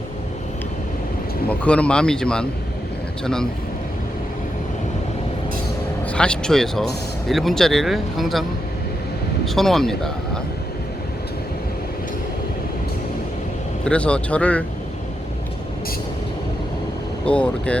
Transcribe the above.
뭐 그거는 마음이지만 저는 40초에서 1분짜리를 항상 선호합니다. 그래서 저를 또 이렇게.